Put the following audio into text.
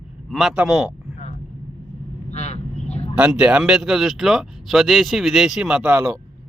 మతము అంతే. అంబేద్కర్ దృష్టిలో స్వదేశీ విదేశీ మతాలు.